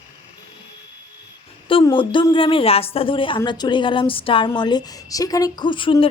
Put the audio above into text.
তো মধ্যমগ্রামের রাস্তা ধরে আমরা চলে গেলাম স্টার মলে। সেখানে খুব সুন্দর।